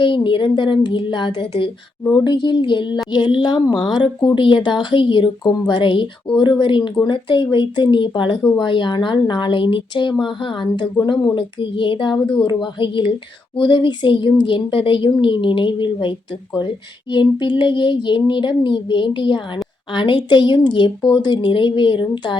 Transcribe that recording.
நிரந்தரம் இல்லாதது. நொடியில் எல்லாம் மாறக்கூடியதாக இருக்கும் வரை ஒருவரின் குணத்தை வைத்து நீ பழகுவாயானால் நாளை நிச்சயமாக அந்த குணம் உனக்கு ஏதாவது ஒரு வகையில் உதவி செய்யும் என்பதையும் நீ நினைவில் வைத்துக்கொள். என் பிள்ளையே, என்னிடம் நீ வேண்டிய அனைத்தையும் எப்போது நிறைவேறும்.